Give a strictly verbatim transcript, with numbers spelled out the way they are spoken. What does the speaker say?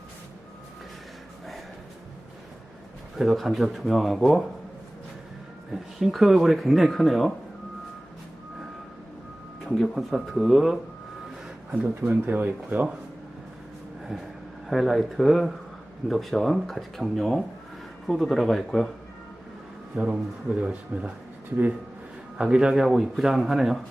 그래서 간접 조명하고, 네, 싱크볼이 굉장히 크네요. 전기 콘센트 간접 조명되어 있고요. 네, 하이라이트, 인덕션 같이 겸용 후드 들어가 있고요. 여름 소개되어 있습니다. 집이 아기자기하고 이쁘장하네요.